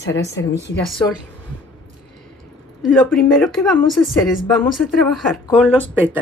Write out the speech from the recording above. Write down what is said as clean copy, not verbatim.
A hacer mi girasol. Lo primero que vamos a hacer es vamos a trabajar con los pétalos.